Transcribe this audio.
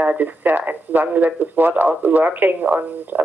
Das ist ja ein zusammengesetztes Wort aus Working und